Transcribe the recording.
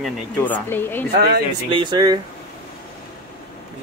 Yan eh, tsura. Display. Ayun. Ah, Display settings. Display, sir.